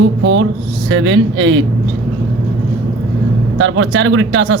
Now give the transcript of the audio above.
2478। তারপর 4 গুটি টাচ।